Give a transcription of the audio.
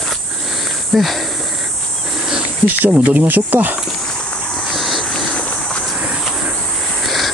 よし、じゃあ戻りましょうか。